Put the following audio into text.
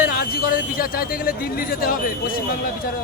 আরজি করের বিচার চাইতে গেলে দিল্লি যেতে হবে, পশ্চিমবাংলা বিচার।